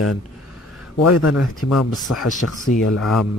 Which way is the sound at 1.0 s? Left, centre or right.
Left.